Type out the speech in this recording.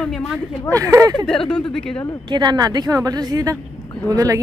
मेहमान दिखे देहरादून तो दिखे चलो। केदारनाथ देखियो बटर सीधा धोने लगी।